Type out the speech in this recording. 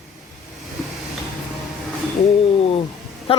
โอ้